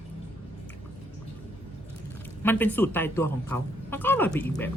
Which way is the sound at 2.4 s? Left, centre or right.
Centre.